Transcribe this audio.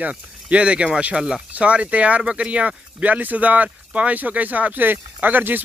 ये देखें माशाल्लाह सारी तैयार बकरियां 42,500 के हिसाब से। अगर जिस।